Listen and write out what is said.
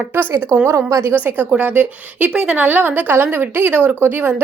மட்டும் சேர்த்துக்கோங்க, ரொம்ப அதிகம் சேர்க்கக்கூடாது. இப்போ இதை நல்லா வந்து கலந்து விட்டு இதை ஒரு கொதி வந்து.